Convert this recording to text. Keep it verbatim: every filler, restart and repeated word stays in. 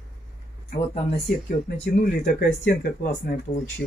Вот там на сетке вот натянули, и такая стенка классная получилась.